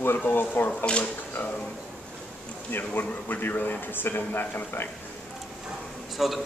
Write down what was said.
Political or public, you know, would be really interested in that kind of thing. So